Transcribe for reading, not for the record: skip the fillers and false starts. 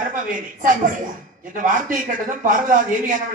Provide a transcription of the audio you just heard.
தர்ம வேலை. சரி. இந்த வார்த்தையை கேட்டதும் பார்வதா தேவியானவள்.